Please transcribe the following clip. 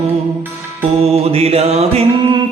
പൂനിലാവിൻ.